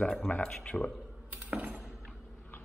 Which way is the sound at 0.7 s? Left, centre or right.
Left.